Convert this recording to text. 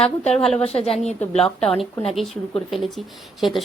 স্বাগত আর ভালোবাসা জানিয়ে তো ব্লগটা অনেকক্ষণ আগেই শুরু করে ফেলেছি, সে তো।